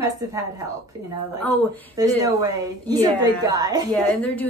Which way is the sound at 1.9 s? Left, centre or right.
Centre.